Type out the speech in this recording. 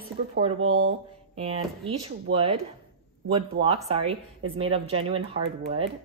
Super portable, and each wood block, is made of genuine hardwood.